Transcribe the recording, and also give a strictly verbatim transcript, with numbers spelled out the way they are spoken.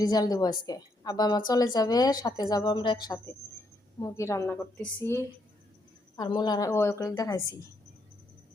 Result দেবো আজকে। আব্বা মা চলে যাবে, সাথে যাব আমরা একসাথে। মুরগি রান্না করতেছি আর মোলা ও দেখাইছি।